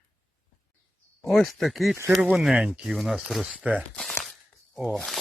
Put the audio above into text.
Ось такий червоненький у нас росте. О.